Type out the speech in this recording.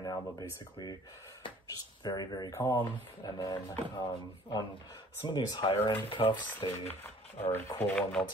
Now, but basically just very, very calm. And then on some of these higher end cuffs, they are cool and they'll